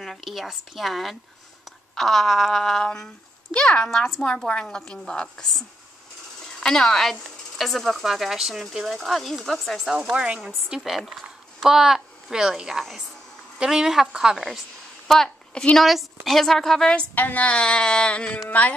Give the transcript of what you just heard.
Of ESPN. Yeah, and lots more boring looking books. I know, as a book blogger, I shouldn't be like, oh, these books are so boring and stupid. But really, guys, they don't even have covers. But if you notice, his hardcovers and then my